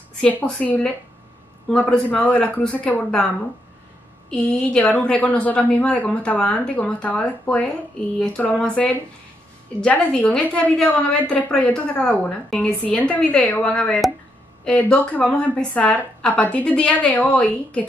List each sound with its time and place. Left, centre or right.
0.6 s a woman's voice: centre
4.3 s a woman's voice: centre